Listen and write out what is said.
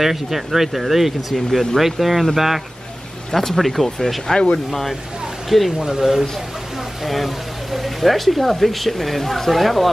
There you can't, right there. There you can see him good. Right there in the back. That's a pretty cool fish. I wouldn't mind getting one of those. And they actually got a big shipment in, so they have a lot.